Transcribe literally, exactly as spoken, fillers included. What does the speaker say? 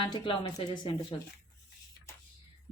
Romantic love messages ఏంటో చూద్దాం.